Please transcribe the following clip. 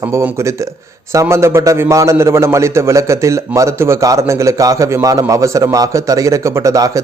சம்பவம் குறித்து சம்பந்தப்பட்ட விமான நிறுவனம் அளித்த விளக்கத்தில் மருத்துவ காரணங்களுக்காக விமானம் அவசரமாக தரையிறக்கப்பட்டதாக.